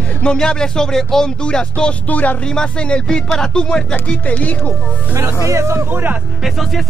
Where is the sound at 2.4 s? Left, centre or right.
Centre.